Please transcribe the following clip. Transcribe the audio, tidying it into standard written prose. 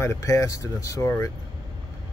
Might have passed it and saw it.